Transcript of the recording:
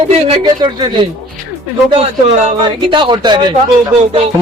কাকে ধরছো নি? আমার কিতা করতা রে? বও, বও, বও।